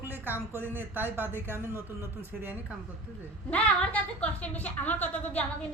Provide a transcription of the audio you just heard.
কাম করিনি, তাই বাদে কি আমি নতুন নতুন সিরিয়ানি কাম করতে যাই? না, আমার কাছে কষ্টের বেশি। আমার কথা যদি আমাকে।